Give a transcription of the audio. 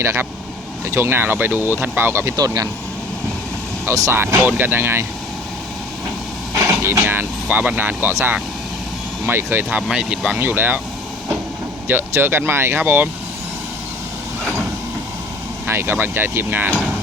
นี่แหละครับเดี๋ยวช่วงหน้าเราไปดูท่านเปากับพี่ต้นกัน เขาสาดโคลนกันยังไง ทีมงานฟ้าบันดาลก่อสร้าง ไม่เคยทำให้ผิดหวังอยู่แล้ว เจอกันใหม่ครับผม ให้กำลังใจทีมงาน